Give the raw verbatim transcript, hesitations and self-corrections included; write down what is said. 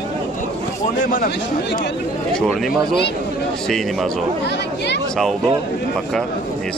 Чорним ҳазор, сеним ҳазор. Савдо пока нест.